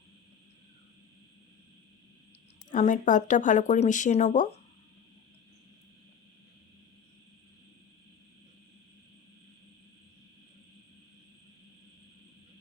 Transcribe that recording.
আমের পাল্পটা ভালো করে মিশিয়ে নেব।